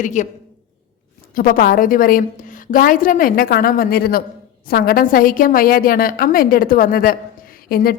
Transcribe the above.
ഇരിക്കും. അപ്പോൾ പാർവതി പറയും, ഗായത്രി അമ്മ എന്നെ കാണാൻ വന്നിരുന്നു. സങ്കടം സഹിക്കാൻ വയ്യാതെയാണ് അമ്മ എന്റെ അടുത്ത് വന്നത്. എന്നിട്ട്.